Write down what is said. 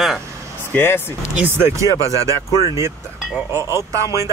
Esquece. Isso daqui, rapaziada, é a corneta. Ó, ó, ó o tamanho da